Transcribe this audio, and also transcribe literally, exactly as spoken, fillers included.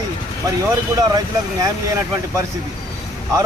మరి ఎవరికి కూడా రైతులకు న్యాయం చేయనటువంటి పరిస్థితి.